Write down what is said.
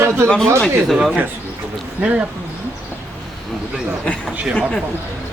Karşıdan kesek abi. Nereye yaptınız? Şey, arpa.